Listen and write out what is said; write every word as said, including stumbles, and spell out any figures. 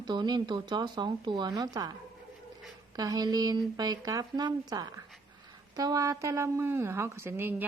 ตัวเน้นตัวเจาะสองตัวเนาะจ้ะ ก็ให้เล่นไปกลับนำจ้ะ แต่ว่าแต่ละมื้อเราก็จะเน้น